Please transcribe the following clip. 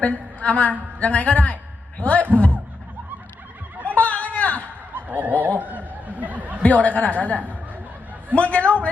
เป็นเอามายังไงก็ได้ เฮ้ย มึงบ้าไงเนี่ย โอ้โห เบี้ยวอะไรขนาดนั้นน่ะ มึงจะรูป